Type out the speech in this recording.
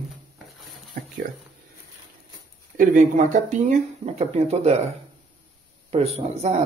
Aqui, ó. Ele vem com uma capinha toda personalizada.